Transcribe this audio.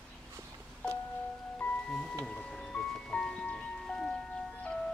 持ってこなかったら別だったんだけどね。